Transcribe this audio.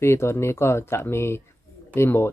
ตัวนี้ก็จะมี รีโมท